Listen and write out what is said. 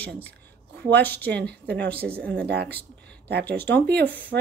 Question the nurses and the doctors. Don't be afraid.